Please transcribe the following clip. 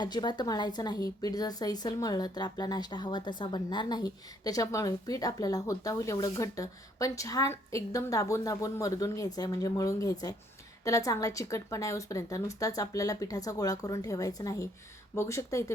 अजिबात मळायचं नाही. पीठ जर सैसल मळलं तर आपला नाश्ता हवा तसा बनणार नाही. त्याच्यामुळे पीठ आपल्याला होता होईल एवढं घट्ट पण छान एकदम दाबून दाबून मरदून घ्यायचं आहे, म्हणजे मळून घ्यायचं आहे. त्याला चांगला चिकटपणा येऊसपर्यंत नुसताच आपल्याला पिठाचा गोळा करून ठेवायचा नाही. बघू शकता इथे.